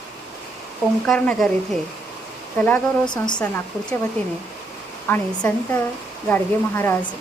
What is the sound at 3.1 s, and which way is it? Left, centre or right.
Speech, centre.